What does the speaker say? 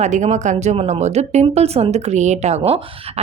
அதிகமாக கன்சியூம் பண்ணும்போது பிம்பிள்ஸ் வந்து க்ரியேட் ஆகும்.